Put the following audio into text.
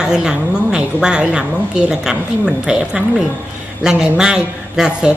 Ơi làm món này, cô ba ơi làm món kia, là cảm thấy mình khỏe khoắn liền, là ngày mai là sẽ.